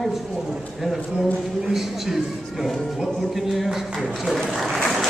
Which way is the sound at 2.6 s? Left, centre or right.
Centre.